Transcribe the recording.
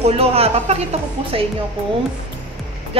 Kulo ha. Papakita ko po sa inyo kung